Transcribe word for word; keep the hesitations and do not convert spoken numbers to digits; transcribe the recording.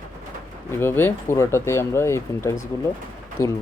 এভাবে পুরোটাতেই আমরা এই পিনটাক্সগুলো তুলব।